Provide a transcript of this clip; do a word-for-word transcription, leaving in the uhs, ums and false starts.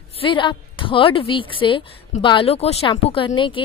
फिर आप third week से बालों को शैम्पू करने के।